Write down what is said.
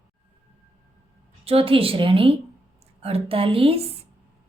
ચોથી શ્રેણી 48.